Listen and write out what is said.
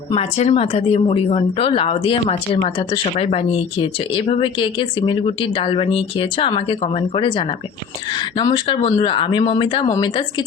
মাছের মাথা দিয়ে মুড়িঘণ্ট, লাউ দিয়ে মাছের মাথা তো সবাই বানিয়ে খেয়েছো। এভাবে কে কে সিমের গুটির ডাল বানিয়ে খেয়েছো আমাকে কমেন্ট করে জানাবে। নমস্কার বন্ধুরা, আমি মমিতা, মমিতাজ।